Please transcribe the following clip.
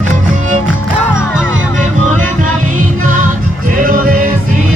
Óyeme, morena linda, quiero decir.